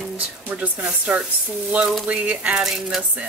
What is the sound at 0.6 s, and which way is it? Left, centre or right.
Speech, right.